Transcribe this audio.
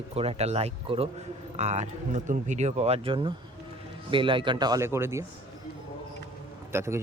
করে একটা লাইক করো, আর নতুন ভিডিও পাওয়ার জন্য বেল আইকনটা অলে করে দিও। তত কিছু।